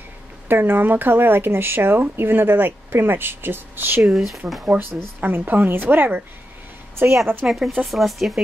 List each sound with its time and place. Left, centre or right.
0.5 s speech: right
4.0 s speech: centre
4.6 s speech: right
7.4 s speech: centre